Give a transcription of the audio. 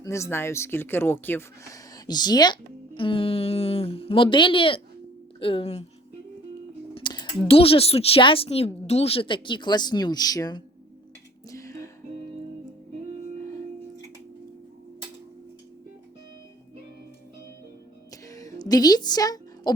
Не знаю, скільки років. Є моделі дуже сучасні, дуже такі класнючі. Дивіться.